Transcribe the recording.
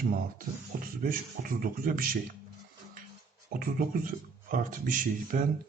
26, 35, 39'a bir şey. 39 artı bir şeyi ben.